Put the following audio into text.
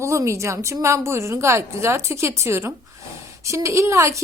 Bulamayacağım için ben bu ürünü gayet güzel tüketiyorum. Şimdi illaki